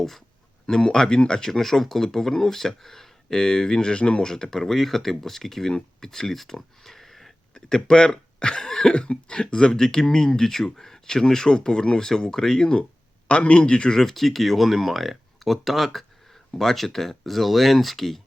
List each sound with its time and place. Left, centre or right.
0.7 s speech: left
4.3 s speech: left
4.6 s speech: centre
7.9 s speech: left
8.6 s cough: centre
8.9 s speech: left
13.2 s speech: left
13.9 s speech: centre